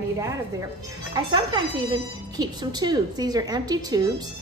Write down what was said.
Need out of there. I sometimes even keep some tubes. These are empty tubes.